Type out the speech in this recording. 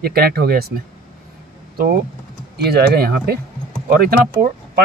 ये कनेक्ट हो गया इसमें, तो ये जाएगा यहाँ पे। और इतना पार्ट।